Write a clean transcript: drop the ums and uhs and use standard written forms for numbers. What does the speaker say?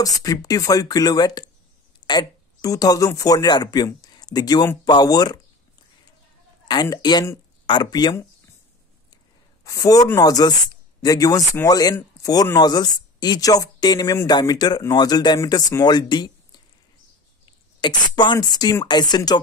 55 kilowatt at 2400 RPM. They given power and N RPM. Four nozzles, they are given small n, four nozzles, each of 10 mm diameter, nozzle diameter small d. Expand steam.